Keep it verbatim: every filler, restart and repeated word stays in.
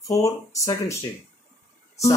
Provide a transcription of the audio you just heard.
Four second string.